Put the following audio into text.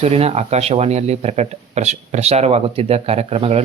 ಮೈಸೂರಿನ ಆಕಾಶವಾಣಿಯಲ್ಲಿ ಪ್ರಸಾರವಾಗುತ್ತಿದ್ದ ಕಾರ್ಯಕ್ರಮಗಳನ್ನು.